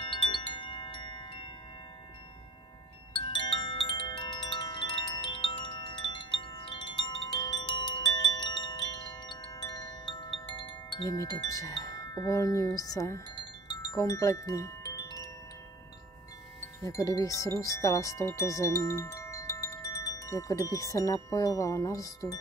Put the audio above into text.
Je mi dobře, uvolňuju se kompletně, jako kdybych srůstala s touto zemí, jako kdybych se napojovala na vzduch.